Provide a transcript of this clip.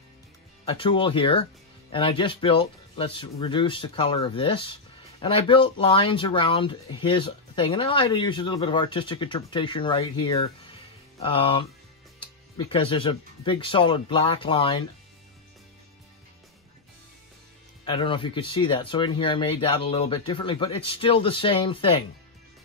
A tool here, and I just built, let's reduce the color of this, and I built lines around his thing. And I had to use a little bit of artistic interpretation right here, because there's a big solid black line. I don't know if you could see that. So in here I made that a little bit differently, but it's still the same thing.